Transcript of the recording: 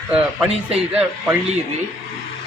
பணி செய்த பள்ளி இது.